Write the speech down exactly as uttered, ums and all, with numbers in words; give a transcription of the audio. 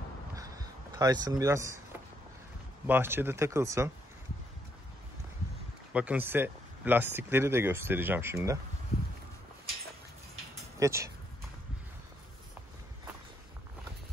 Tyson biraz bahçede takılsın. Bakın size lastikleri de göstereceğim şimdi. Geç.